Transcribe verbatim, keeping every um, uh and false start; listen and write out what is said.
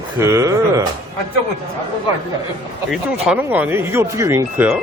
그 한쪽은 자고가 아니라요. 이쪽 자는 거 아니에요? 이게 어떻게 윙크야?